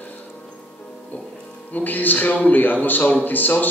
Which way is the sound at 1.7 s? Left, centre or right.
Left.